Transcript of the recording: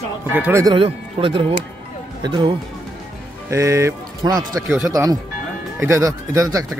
اوکے، تھوڑا ایدھر ہو جاؤ، تھوڑا ایدھر ہووو، ایدھر ہووو۔ ایہہ تھوڑا ہتھ چکیو شتاں نوں، ایدھر ایدھر ایدھر چک۔